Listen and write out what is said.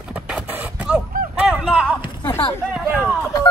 Oh, hell no! Hell no!